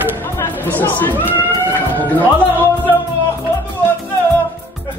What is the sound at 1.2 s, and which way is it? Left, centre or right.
Run, right.